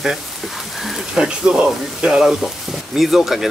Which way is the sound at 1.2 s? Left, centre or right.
Centre.